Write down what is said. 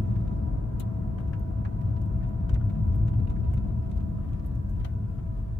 (no speech)